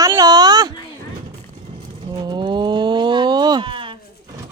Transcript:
เหรอ โอ้